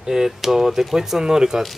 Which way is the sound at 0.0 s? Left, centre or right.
Centre.